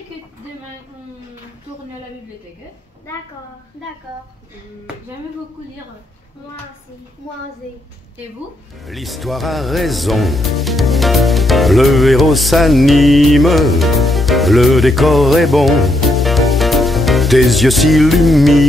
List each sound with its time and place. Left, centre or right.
8.8 s speech: centre